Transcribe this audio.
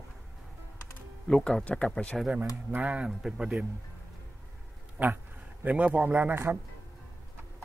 ลูกเก่าจะกลับไปใช้ได้ไหมน่านเป็นประเด็น อ่ะในเมื่อพร้อมแล้วนะครับ